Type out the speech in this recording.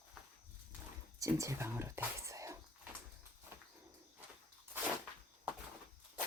찜질방으로 되어 있어요.